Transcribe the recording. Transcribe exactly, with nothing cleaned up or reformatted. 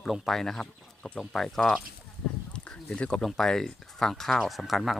ลงไปนะครับ กบลงไปก็ ดินที่กบลงไปฟางข้าวสำคัญมาก